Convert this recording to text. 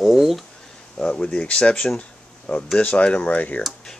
Old, with the exception of this item right here.